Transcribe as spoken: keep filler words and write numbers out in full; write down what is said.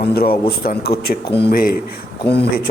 চন্দ্র অবস্থান করছে কুম্ভে। কুম্ভে।